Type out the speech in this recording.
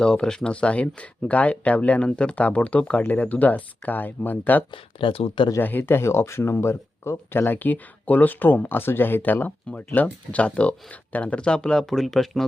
प्रश्न असा आहे, गाय प्यावल्यानंतर ताबडतोब काढलेल्या दुधास काय म्हणतात? तर याचं उत्तर जे आहे ते आहे ऑप्शन नंबर क, ज्याला की कोलोस्ट्रोम असं जे आहे त्याला म्हटलं जातं. त्यानंतरचा आपला पुढील प्रश्न.